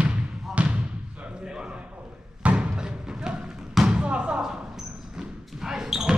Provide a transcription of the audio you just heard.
4号4号。